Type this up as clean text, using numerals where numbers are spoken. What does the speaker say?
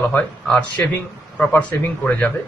হয়। আর shaving, proper shaving করে যাবে।